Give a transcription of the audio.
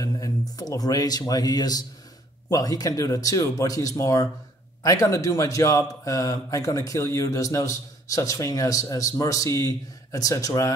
and full of rage, while he is, well, he can do that too, but he's more, I'm gonna do my job, I'm gonna kill you, there's no such thing as mercy, etc.